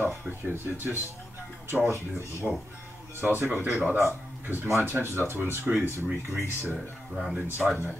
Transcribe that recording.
Off because it just drives me up the wall. So I'll see if I can do it like that, because my intentions are to unscrew this and re-grease it around inside and